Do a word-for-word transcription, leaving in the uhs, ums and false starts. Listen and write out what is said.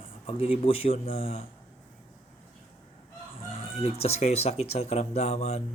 Pagdidebosyon na uh, iligtas kayo sakit sa karamdaman.